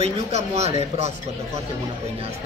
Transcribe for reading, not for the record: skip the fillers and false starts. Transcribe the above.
Pâiniucă moale, proaspătă, foarte bună pâinea asta.